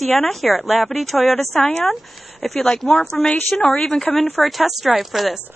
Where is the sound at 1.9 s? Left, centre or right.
Centre.